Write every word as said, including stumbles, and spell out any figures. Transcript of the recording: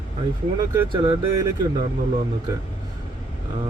ഐഫോണൊക്കെ ചിലരുടെ കയ്യിലൊക്കെ ഉണ്ടായിരുന്നുള്ളൂ അന്നൊക്കെ.